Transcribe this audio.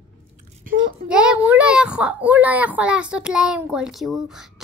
הוא לא יכול לעשות להם גול, כי הוא.